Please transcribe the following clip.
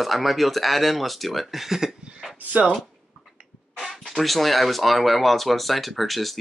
I might be able to add in, let's do it. So, recently I was on Wet'n'Wild's website to purchase